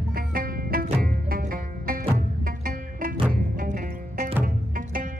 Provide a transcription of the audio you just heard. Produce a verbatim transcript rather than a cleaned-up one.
(no speech)